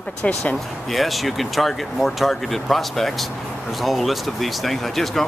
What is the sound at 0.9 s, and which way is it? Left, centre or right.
Speech, centre.